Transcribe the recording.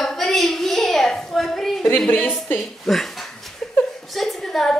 Привет! Ой, привет! Ребристый. Что тебе надо?